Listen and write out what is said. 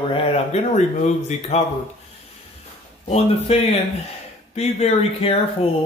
Overhead, I'm going to remove the cover on the fan. Be very careful.